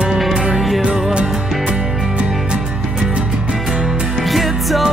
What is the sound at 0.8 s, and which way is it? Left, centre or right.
Music, right.